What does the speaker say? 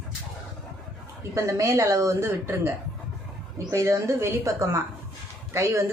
இப்போ இந்த மேல் அளவு வந்து விட்டுருங்க. இப்போ இதை வந்து வெளிப்பக்கமாக கை வந்து.